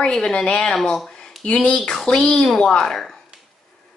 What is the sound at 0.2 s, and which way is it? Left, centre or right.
Speech, left.